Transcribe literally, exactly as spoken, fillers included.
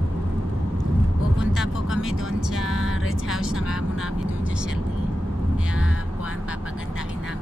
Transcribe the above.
Pupunta po kami doon sa rest house ng amo namin doon sa Shelby. Kaya kuwan, papagandahin namin.